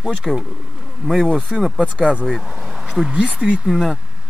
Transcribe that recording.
Почка моего сына подсказывает, что действительно.